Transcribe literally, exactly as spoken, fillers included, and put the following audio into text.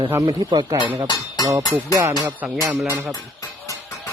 ทำเป็นที่ปล่อยไก่นะครับ เราปลูกหญ้านะครับ สั่งหญ้ามาแล้วนะครับ